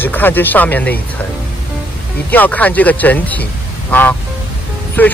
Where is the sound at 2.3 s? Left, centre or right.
Centre.